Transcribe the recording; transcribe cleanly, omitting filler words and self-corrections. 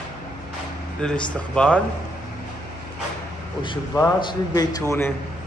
للاستقبال وشباك للبيتونة.